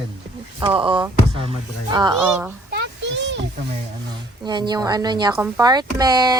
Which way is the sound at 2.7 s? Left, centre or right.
Right.